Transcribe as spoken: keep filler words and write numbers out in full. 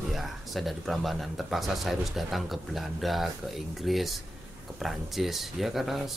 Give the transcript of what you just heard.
Ya, saya dari Prambanan, terpaksa saya harus datang ke Belanda, ke Inggris, ke Prancis ya, karena.